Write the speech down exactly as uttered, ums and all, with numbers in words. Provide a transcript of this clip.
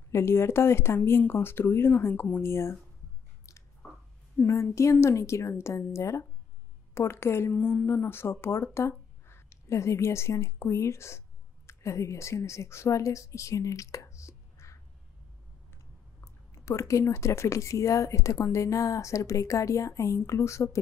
La libertad es también construirnos en comunidad. No entiendo ni quiero entender por qué el mundo no soporta las desviaciones queers, las desviaciones sexuales y genéricas. ¿Por qué nuestra felicidad está condenada a ser precaria e incluso